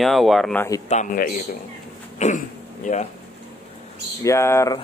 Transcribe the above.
Warna hitam kayak gitu. Ya. Biar